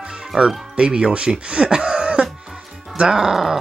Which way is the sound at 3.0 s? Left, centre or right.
Centre.